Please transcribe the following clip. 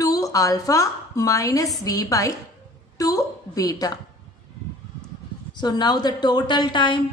2 alpha minus V by 2 beta. So now the total time.